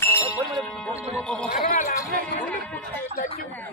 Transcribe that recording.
பரவாயில்ல, அம்மா முள்ளு தட்டி.